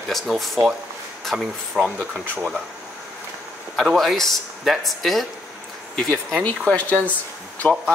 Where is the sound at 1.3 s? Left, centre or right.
Centre.